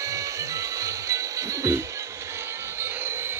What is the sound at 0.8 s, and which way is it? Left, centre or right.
Music, right.